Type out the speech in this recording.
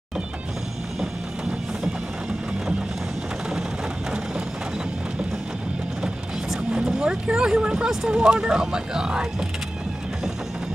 He's going in the water, Carol. He went across the water. Oh my God.